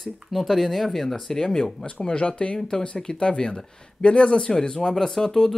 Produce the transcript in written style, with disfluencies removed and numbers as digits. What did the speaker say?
não estaria nem à venda, seria meu. Mas como eu já tenho, então esse aqui está à venda. Beleza, senhores? Um abração a todos.